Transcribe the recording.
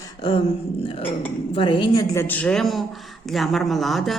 варення, для джему, для мармелада.